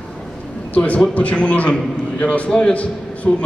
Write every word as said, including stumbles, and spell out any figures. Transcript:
То есть вот почему нужен Ярославец, судно.